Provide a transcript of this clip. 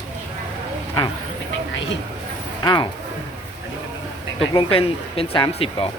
อ้าว เป็นแตงไทย อ้าว ตกลงเป็น30เหรอ?